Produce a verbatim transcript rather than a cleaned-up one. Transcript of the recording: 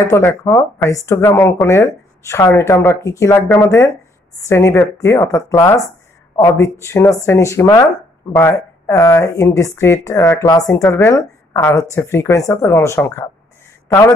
আয়তলেখ বা হিস্টোগ্রাম অঙ্কনের সারণীটা আমরা কি কি লাগবে আমাদের? শ্রেণী ব্যাপ্তি অর্থাৎ ক্লাস, অবিচ্ছিন্ন শ্রেণী সীমা বা ইনডিসক্রিট ক্লাস ইন্টারভেল, আর হচ্ছে ফ্রিকোয়েন্সি অর্থাৎ গণসংখ্যা। তাহলে।